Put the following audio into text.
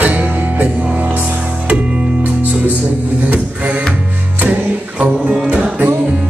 Baby. So we say this prayer, take hold of me.